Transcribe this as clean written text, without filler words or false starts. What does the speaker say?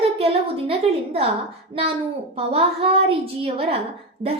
ಕೆಲವು ದಿನಗಳಿಂದ ನಾನು ಪವಹಾರಿಜಿಯವರ.